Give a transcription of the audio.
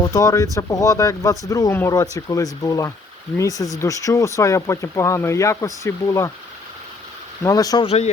Повторюється погода, як в 22-му році колись була. Місяць дощу, соя потім поганої якості була. Ну але що вже є?